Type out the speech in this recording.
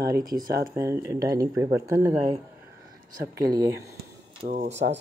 रही थी, साथ में डाइनिंग पे बर्तन लगाए सबके लिए। तो साथ।